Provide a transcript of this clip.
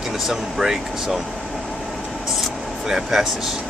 The summer break, so hopefully I pass this.